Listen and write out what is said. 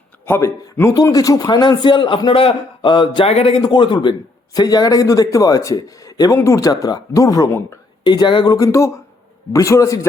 হবে। নতুন কিছু ফাইন্যান্সিয়াল আপনারা জায়গাটা কিন্তু করে তুলবেন, সেই জায়গাটা কিন্তু দেখতে পাওয়া যাচ্ছে। এবং দূরযাত্রা, দূরভ্রমণ, এই জায়গাগুলো কিন্তু বৃষরাশির।